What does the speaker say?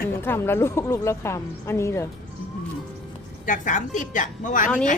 คำละลูกลูกละคำอันนี้เหรอ จาก30จ้ะเมื่อวาน เอานี้ นี้ขาย